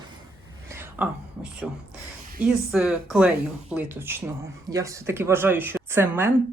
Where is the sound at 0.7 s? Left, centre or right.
Centre.